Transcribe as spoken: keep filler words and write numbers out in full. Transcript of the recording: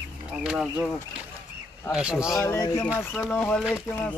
Alaykum assalom, alaykum.